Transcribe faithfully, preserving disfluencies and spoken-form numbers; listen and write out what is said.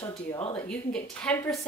Deal that you can get ten percent.